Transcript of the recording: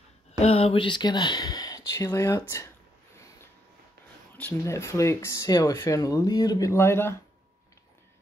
We're just gonna chill out, watch some Netflix, see how we're feeling a little bit later.